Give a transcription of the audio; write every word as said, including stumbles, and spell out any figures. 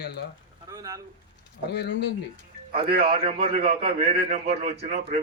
అరవై రెండు ఉంది. అదే ఆ నెంబర్లు కాక వేరే నెంబర్లు వచ్చినా.